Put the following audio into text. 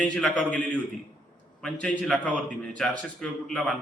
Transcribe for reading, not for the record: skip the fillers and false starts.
85 लाखावर गेलेली होती. 85 लाखावरती म्हणजे 400 स्क्वेअर फूटला.